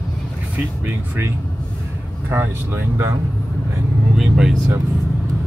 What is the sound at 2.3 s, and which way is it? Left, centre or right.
Speech, right.